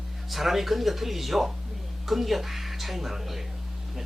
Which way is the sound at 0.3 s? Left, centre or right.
Centre.